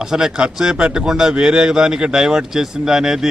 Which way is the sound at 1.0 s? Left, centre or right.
Centre.